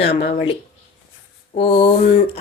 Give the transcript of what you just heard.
నామావళి. ఓం.